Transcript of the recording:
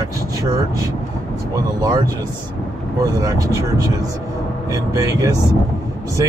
Church. It's one of the largest Orthodox churches in Vegas. St.